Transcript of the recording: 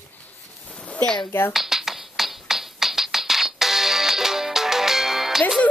There we go. This is